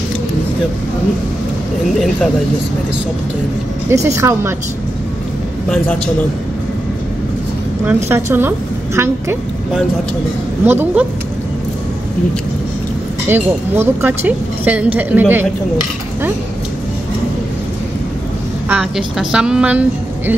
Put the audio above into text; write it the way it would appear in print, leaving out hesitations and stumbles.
Yep. Entrada is very soft. This is how much? 14,000원. 14,000원? 한 개? 14,000원. 모든 것? 이거 모두 같이? 네 개. 18,000원. 아, aquí está salmon.